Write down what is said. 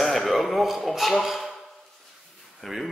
Daar hebben we ook nog opslag. Heb je ook.